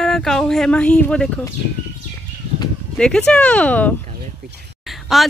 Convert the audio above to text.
काऊ है माही, वो देखो, দেখেছো? आज।